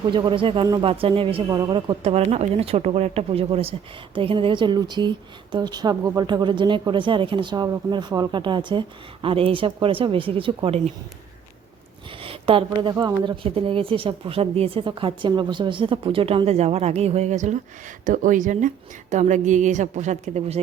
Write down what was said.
পুজো করেছে, কারণ বাচ্চা নিয়ে বেশি বড় করে করতে পারে না, ওই জন্য ছোটো করে একটা পুজো করেছে। তো এখানে দেখেছো লুচি, তো সব গোপাল ঠাকুরের জন্যই করেছে। আর এখানে সব রকমের ফল কাটা আছে, আর এইসব করেছে, বেশি কিছু করেনি। তারপরে দেখো আমাদেরও খেতে লেগেছি, সব প্রসাদ দিয়েছে, তো খাচ্ছি আমরা বসে বসে। তো পুজোটা আমাদের যাওয়ার আগেই হয়ে গেছিলো, তো ওই জন্যে তো আমরা গিয়ে গিয়ে সব প্রসাদ খেতে বসে।